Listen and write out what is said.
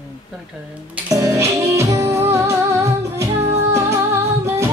Hey Ram.